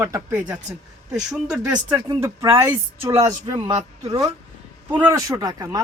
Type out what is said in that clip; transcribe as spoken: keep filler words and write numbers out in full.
পেয়ে যাচ্ছেন। তো এই সুন্দর ড্রেসটার কিন্তু প্রাইস চলে আসবে মাত্র পনেরোশো টাকা।